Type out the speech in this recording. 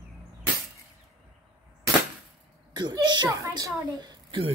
Good shot. Good.